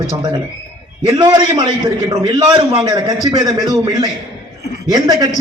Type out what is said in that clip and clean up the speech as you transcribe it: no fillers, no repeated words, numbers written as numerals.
சொந்தங்களை எல்லோரையும் அழைத்திருக்கின்றோம். எல்லாரும் வாங்க, கட்சி பேதம் எதுவும் இல்லை. எந்த கட்சி.